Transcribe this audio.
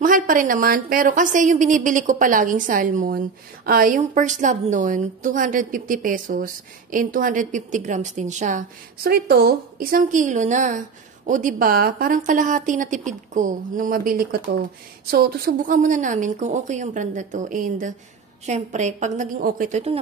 Mahal pa rin naman, pero kasi yung binibili ko palaging salmon, yung First Love nun, 250 pesos and 250 grams din siya. So ito, isang kilo na. O diba, parang kalahati na tipid ko nung mabili ko to. So, susubukan muna namin kung okay yung brand na to. And syempre, pag naging okay to, ito na.